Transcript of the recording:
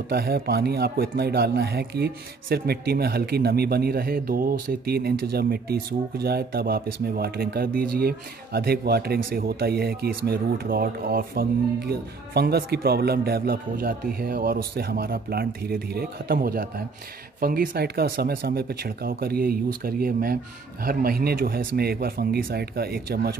होता है। पानी आपको इतना ही डालना है कि सिर्फ मिट्टी में हल्की नमी बनी रहे। 2 से 3 इंच जब मिट्टी सूख जाए तब आप इसमें वाटरिंग कर दीजिए। अधिक वाटरिंग से होता यह है कि इसमें रूट रॉट और फंगस की प्रॉब्लम डेवलप हो जाती है और उससे हमारा प्लांट धीरे धीरे ख़त्म हो जाता है। फंगीसाइड का समय समय पर छिड़काव करिए, यूज़ करिए। मैं हर महीने जो है इसमें एक बार फंगीसाइड का 1 चम्मच।